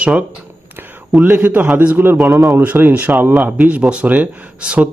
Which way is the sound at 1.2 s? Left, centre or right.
Centre.